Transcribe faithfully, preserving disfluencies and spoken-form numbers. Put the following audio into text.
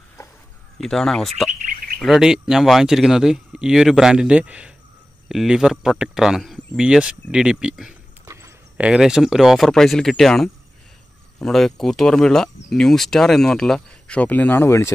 ഇതാണ് അവസ്ഥ. ഓൾറെഡി ഞാൻ വാങ്ങിച്ചിരിക്കുന്നത് ഈ ഒരു ബ്രാൻഡിന്റെ liver പ്രൊട്ടക്ടറാണ്, B S D D P. ഏകദേശം ഒരു ഓഫർ പ്രൈസിൽ കിട്ടിയാണ്. നമ്മുടെ കൂത്തുപറമ്പിലുള്ള ന്യൂ സ്റ്റാർ എന്ന് പറഞ്ഞിട്ടുള്ള ഷോപ്പിൽ നിന്നാണ് മേടിച്ചത്.